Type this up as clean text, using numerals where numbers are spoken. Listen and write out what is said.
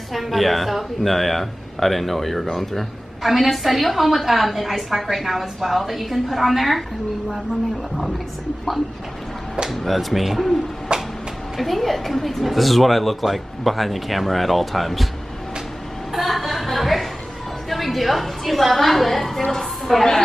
Time by myself. No, yeah. I didn't know what you were going through. I'm going to send you home with an ice pack right now as well that you can put on there. I love when they look all nice and plump. That's me. I think it completes my This is what I look like behind the camera at all times. No big deal. Do you love my lip? They look so good.